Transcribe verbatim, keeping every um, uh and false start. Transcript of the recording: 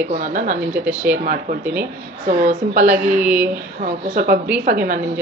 ಅನ್ನೋದನ್ನ ನಾನು ನಿಮ್ಮ ಜೊತೆ ಶೇರ್ ಮಾಡ್ಕೊಳ್ತೀನಿ. ಸೊ ಸಿಂಪಲ್ಲಾಗಿ ಸ್ವಲ್ಪ ಬ್ರೀಫಾಗಿ ನಾನು ನಿಮ್ಮ ಜೊತೆ.